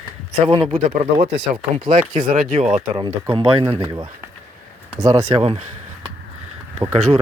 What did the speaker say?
Це воно буде продаватися в комплекті з радіатором до комбайна Нива. Зараз я вам покажу.